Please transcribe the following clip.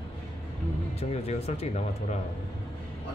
정교직은 솔직히 남아돌아.